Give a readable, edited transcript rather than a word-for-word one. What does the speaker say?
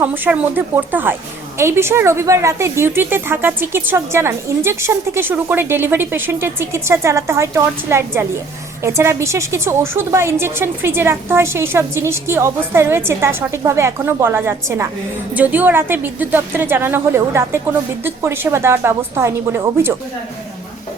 সমস্যার মধ্যে পড়তে হয়। এই বিষয়ে রবিবার রাতে ডিউটিতে থাকা চিকিৎসক জানান, ইনজেকশন থেকে শুরু করে ডেলিভারি পেশেন্টের চিকিৎসা চালাতে হয় টর্চ লাইট জ্বালিয়ে। এছাড়া বিশেষ কিছু ওষুধ বা ইনজেকশন ফ্রিজে রাখতে হয়, সেই সব জিনিস কি অবস্থায় রয়েছে তা সঠিকভাবে এখনও বলা যাচ্ছে না। যদিও রাতে বিদ্যুৎ দপ্তরে জানানো হলেও রাতে কোনো বিদ্যুৎ পরিষেবা দেওয়ার ব্যবস্থা হয়নি বলে অভিযোগ।